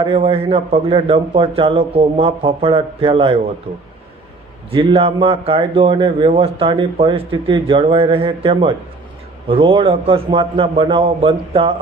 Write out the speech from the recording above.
કાર્યવાહીના પગલે ડમ્પર ચાલકોમાં ફફડાટ ફેલાયો હતો. જિલ્લામાં કાયદો અને વ્યવસ્થાની પરિસ્થિતિ જળવાઈ રહે તેમજ રોડ અકસ્માતના બનાવો બનતા.